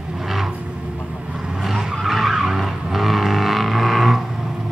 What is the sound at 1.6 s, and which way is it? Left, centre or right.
Vehicle, centre.